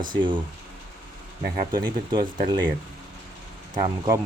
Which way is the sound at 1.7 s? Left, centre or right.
Centre.